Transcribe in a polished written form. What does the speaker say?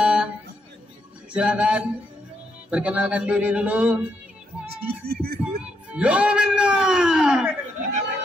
Silakan perkenalkan diri dulu. Yo minna.